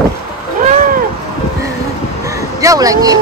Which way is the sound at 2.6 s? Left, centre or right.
Centre.